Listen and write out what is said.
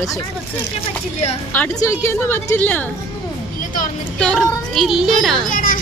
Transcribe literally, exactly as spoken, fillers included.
അടച്ചു വെക്കാനൊന്നും പറ്റില്ല. ഇല്ലടാ.